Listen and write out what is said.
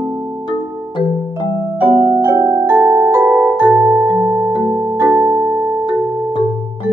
(no speech)